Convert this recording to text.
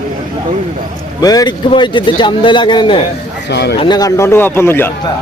മേടിക്ക് പോയിട്ട് ഇത് ചന്തയിൽ അങ്ങനെ തന്നെ. എന്നെ കണ്ടോണ്ട് കുഴപ്പമൊന്നുമില്ല.